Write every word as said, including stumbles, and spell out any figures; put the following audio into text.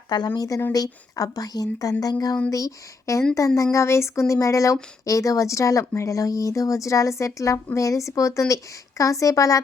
తల మీద నుండి. అబ్బా, ఎంత అందంగా ఉంది, ఎంత అందంగా వేసుకుంది. మెడలో ఏదో వజ్రాలు, మెడలో ఏదో వజ్రాల సెట్లా వేసిపోతుంది. కాసేపు అలా.